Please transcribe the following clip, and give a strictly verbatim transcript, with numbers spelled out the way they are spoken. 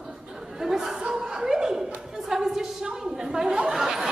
They were so pretty. And so I was just showing him my roses.